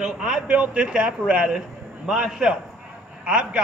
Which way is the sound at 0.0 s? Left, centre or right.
Centre.